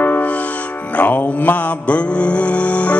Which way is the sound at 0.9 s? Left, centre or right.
Left.